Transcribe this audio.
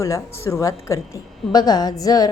सुरुवात करते. बघा, जर.